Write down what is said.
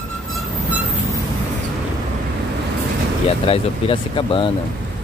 Aqui atrás o Piracicabana.